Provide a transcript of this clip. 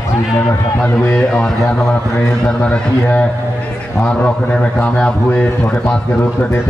छीनने में सफल हुए और 11 नंबर अपने नियंत्रण में रखी है और रोकने में कामयाब हुए। छोटे पास के रूप में देते।